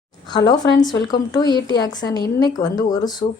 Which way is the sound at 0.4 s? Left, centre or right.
Centre.